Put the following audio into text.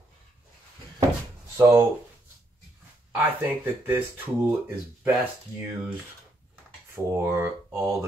So I think that this tool is best used for all the